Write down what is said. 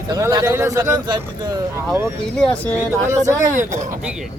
तुम्हाला द्यायला सगळं. अहो, गेली असेल आता द्या ना. ठीक आहे.